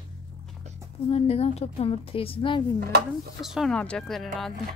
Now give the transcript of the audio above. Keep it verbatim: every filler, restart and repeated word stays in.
Bunları neden toplamadı teyzeler bilmiyorum. Sonra alacaklar herhalde.